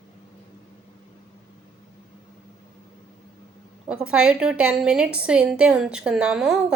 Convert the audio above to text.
ఒక 5 to 10 minutes ఇంతే ఉంచుకుందాము.